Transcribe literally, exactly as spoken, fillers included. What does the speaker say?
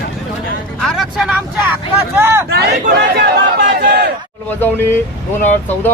आरक्षण आमच्या हक्काचं नाही कुणाच्या बापाचं. अंमलबजावणी दोन हजार चौदा.